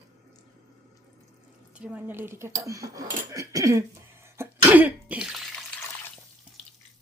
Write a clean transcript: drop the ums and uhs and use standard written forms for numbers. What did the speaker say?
ഇച്ചിരി മഞ്ഞളിരിക്കട്ടെ.